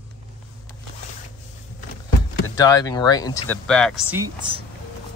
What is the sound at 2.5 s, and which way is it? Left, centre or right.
Speech, centre.